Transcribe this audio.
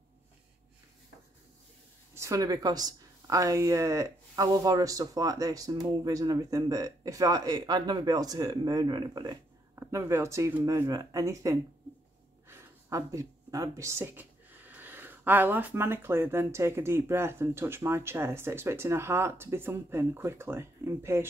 It's funny because I love horror stuff like this and movies and everything, but if I'd never be able to murder anybody. I'd never be able to even murder anything. I'd be sick. I laugh manically, then take a deep breath and touch my chest, expecting a heart to be thumping quickly, impatiently.